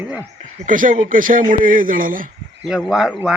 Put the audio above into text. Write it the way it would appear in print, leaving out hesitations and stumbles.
कशामुळे हे जळाला? हे.